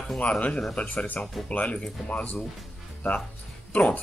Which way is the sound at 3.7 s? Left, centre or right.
Left.